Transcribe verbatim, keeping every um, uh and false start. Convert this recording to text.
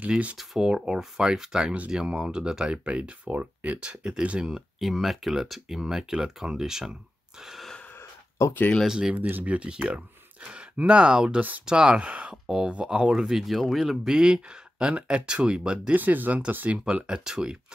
Least four or five times the amount that I paid for it. It is in immaculate, immaculate condition. Okay, let's leave this beauty here. Now, the star of our video will be an etui, but this isn't a simple etui.